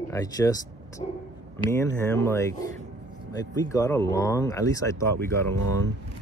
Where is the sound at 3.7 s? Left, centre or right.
Centre.